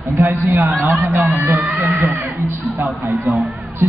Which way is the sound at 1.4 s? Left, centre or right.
Right.